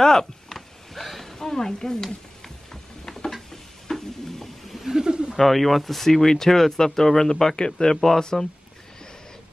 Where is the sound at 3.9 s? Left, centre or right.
Centre.